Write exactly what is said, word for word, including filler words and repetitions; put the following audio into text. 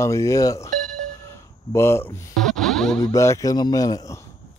Yet, but we'll be back in a minute.